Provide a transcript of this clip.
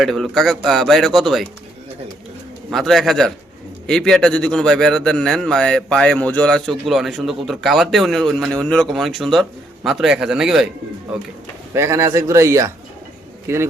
কাকা ভাই এটা কত ভাই? মাত্র 1000। এই পেয়ারটা যদি কোনো ভাই বেড়াদার নেন, পায়ে মোজলা, চোখগুলো অনেক সুন্দর, কবুতর কালারটাই মানে অন্যরকম, অনেক সুন্দর, মাত্র 1000 নাকি ভাই? ওকে ভাই, এখানে আছে এক জোড়া ইয়া কি জানি।